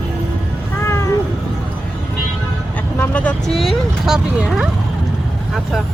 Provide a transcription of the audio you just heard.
এখন আমরা যাচ্ছি শপিং এ। হ্যাঁ, আচ্ছা।